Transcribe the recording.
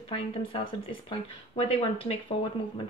Find themselves at this point where they want to make forward movement.